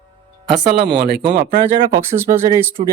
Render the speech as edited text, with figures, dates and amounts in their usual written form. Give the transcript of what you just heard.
আসসালামু আলাইকুম। আপনারা যারা কক্সবাজারের স্টুডিও